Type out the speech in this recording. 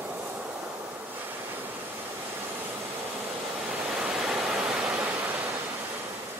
(no speech)